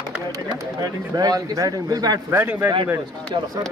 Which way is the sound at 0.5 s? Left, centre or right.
Right.